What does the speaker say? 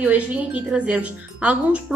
E hoje vim aqui trazer-vos alguns